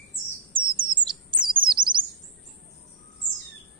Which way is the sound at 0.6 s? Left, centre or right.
Right.